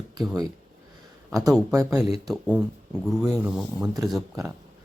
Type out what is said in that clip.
शक्य होईल. आता उपाय पाहिले तर ओम गुरुवे नमः मंत्र जप करा.